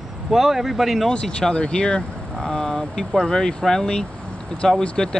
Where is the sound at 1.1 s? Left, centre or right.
Left.